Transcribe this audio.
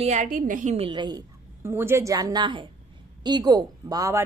Clarity नहीं मिल रही, मुझे जानना है। ईगो, बाबा।